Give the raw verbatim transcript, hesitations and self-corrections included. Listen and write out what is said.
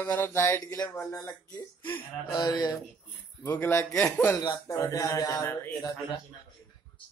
मेरा डाइट के लिए बोलने लग गई और ये भूख लग गई बोल रात में बैठे। तेरा तेरा।